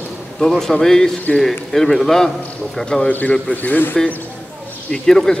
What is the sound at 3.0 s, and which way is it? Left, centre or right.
Speech, left.